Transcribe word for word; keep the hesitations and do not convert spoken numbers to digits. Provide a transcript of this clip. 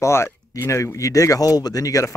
Spot, you know, you dig a hole, but then you gotta